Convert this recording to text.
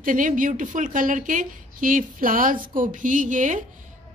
इतने beautiful colour के कि फ्लावर्स को भी ये।